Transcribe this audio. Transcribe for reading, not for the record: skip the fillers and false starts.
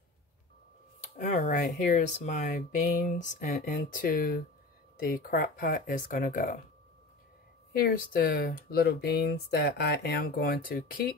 All right, here's my beans, and into the Crockpot is gonna go. Here's the little beans that I am going to keep.